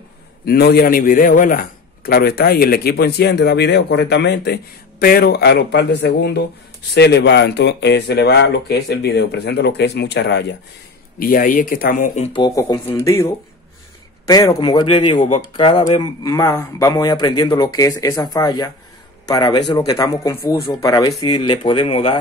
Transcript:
no diera ni video, ¿verdad? Claro está, y el equipo enciende, da video correctamente, pero a los par de segundos se le va, entonces, se le va lo que es el video, presenta lo que es mucha raya. Y ahí es que estamos un poco confundidos. Pero como vuelvo y le digo, cada vez más vamos a ir aprendiendo lo que es esa falla, para ver si lo que estamos confusos, para ver si le podemos dar.